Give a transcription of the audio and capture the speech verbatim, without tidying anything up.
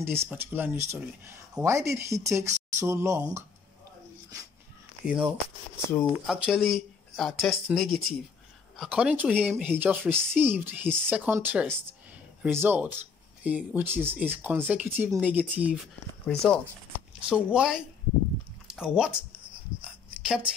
This particular news story. Why did he take so long, you know, to actually uh, test negative? According to him, he just received his second test result, which is his consecutive negative result. So why, uh, what kept